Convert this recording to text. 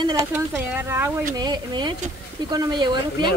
De la sonza y agarra agua y me echo. Y cuando me llegó a los pies.